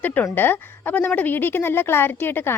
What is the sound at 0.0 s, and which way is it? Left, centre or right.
A woman's voice, left.